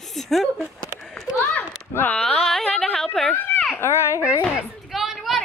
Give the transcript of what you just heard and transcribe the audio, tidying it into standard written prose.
Well, I had to help her. All right, hurry up. To go underwater.